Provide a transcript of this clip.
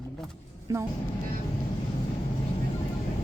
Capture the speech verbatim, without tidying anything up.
No.